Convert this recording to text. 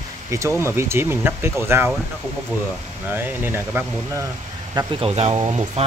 Cái chỗ mà vị trí mình nắp cái cầu dao ấy, nó không có vừa. Đấy, nên là các bác muốn nắp cái cầu dao một phát.